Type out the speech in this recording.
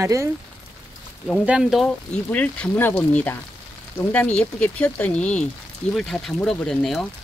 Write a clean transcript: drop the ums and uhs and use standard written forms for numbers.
날은 용담도 잎을 다물어 봅니다. 용담이 예쁘게 피었더니 잎을 다 다물어 버렸네요.